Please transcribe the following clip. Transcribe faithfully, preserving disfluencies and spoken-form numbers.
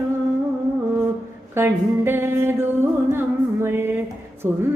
കണ്ടതു നമ്മൾ.